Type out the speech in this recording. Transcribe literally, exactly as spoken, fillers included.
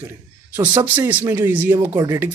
करें। सो, सबसे इसमें जो इजी है वो क्वाड्रेटिक।